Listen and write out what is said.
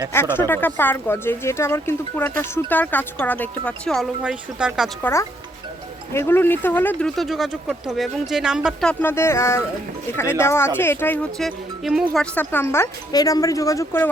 100 টাকা পার গজে। যেটা আবার কিন্তু পুরাটা সুতার কাজ করা দেখতে পাচ্ছি, অল ওভারই সুতার কাজ করা। এগুলো নিতে হলে দ্রুত যোগাযোগ করতে হবে এবং যে নাম্বারটা আপনাদের এখানে দেওয়া আছে এটাই হচ্ছে imo WhatsApp number. এই নাম্বারে যোগাযোগ করে।